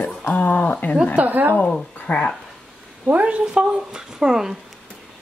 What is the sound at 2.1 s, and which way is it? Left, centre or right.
Speech, left.